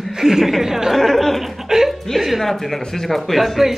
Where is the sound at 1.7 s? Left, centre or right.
Centre.